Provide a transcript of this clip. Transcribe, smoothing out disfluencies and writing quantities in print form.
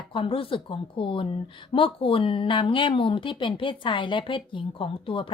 ความรู้สึกของคุณ เมื่อคุณนำแง่มุมที่เป็นเพศชายและเพศหญิงของตัว